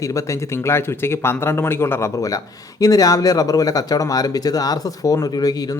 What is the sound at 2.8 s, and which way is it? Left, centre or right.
Speech, left.